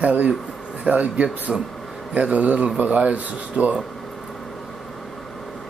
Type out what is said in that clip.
Harry Gibson had a little variety store.